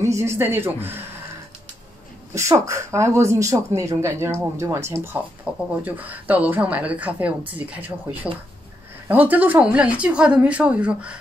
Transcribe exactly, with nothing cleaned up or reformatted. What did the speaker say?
们已经是在那种 shock，I was in shock 那种感觉，然后我们就往前跑，跑跑跑，就到楼上买了个咖啡，我们自己开车回去了。然后在路上我们俩一句话都没说，我就说。